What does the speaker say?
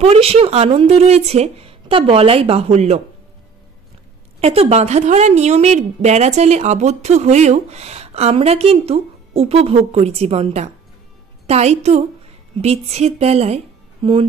অপরিসীম আনন্দ রয়েছে তা বলাই বাহুল্য। এত বাঁধা ধরা নিয়মের বেড়াজালে আবদ্ধ হয়েও আমরা কিন্তু উপভোগ করি জীবনটা। তাই তো বিচ্ছেদ বেলায় মন।